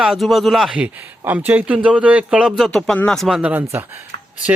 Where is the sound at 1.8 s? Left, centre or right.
Right.